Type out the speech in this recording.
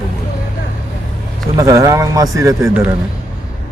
So naka la, xanaa nag maa siire tey dara nag.